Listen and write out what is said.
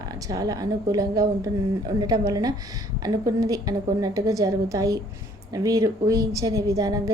చాలా అనుకూలంగా ఉండటం వలన అనుకున్నది అనుకున్నట్టుగా జరుగుతాయి. వీరు ఊహించని విధానంగా.